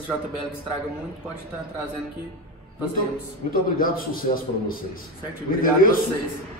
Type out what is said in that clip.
JBL que estraga muito, pode estar trazendo que fazemos. Muito obrigado, sucesso para vocês. Certinho, obrigado a vocês.